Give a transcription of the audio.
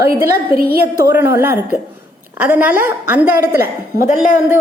இதுல பெரிய தோரணம்லாம் இருக்கு. அதனால அந்த இடத்துல முதல்ல வந்து